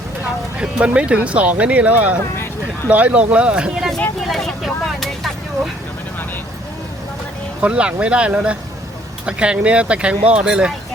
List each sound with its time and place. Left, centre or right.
0.6 s speech: centre
4.3 s vehicle: centre
7.6 s speech: centre